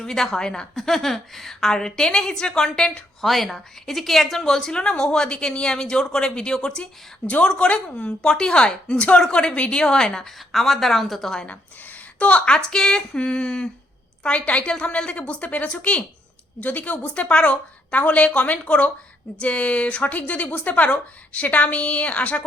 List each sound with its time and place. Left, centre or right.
0.0 s a woman's voice: centre
3.2 s a woman's voice: centre
11.4 s a woman's voice: left